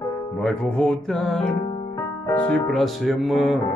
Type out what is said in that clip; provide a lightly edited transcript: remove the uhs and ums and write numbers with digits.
Mas vou voltar se pra semana.